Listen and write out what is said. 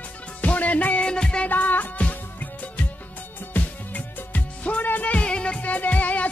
सोने नैन तेरा, सोने नैन तेरे।